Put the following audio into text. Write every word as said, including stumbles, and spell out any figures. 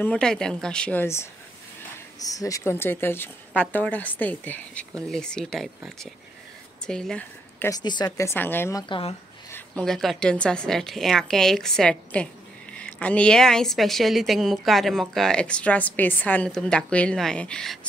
म्हणटाय तांकां शर्ज अशें करून चोयता, पातळ आसताय ते अशें करून लेसी टायपाचे. चोयला कशें दिसता तें सांगाय म्हाका. मुगे कर्टन्सा सेट हें आखें एक सेट तें. आनी हे हांवें स्पेशली तेंका मुखार म्हाका एक्स्ट्रा स्पेस आहा न्हू, तुमकां दाखयलें न्हू हांवें.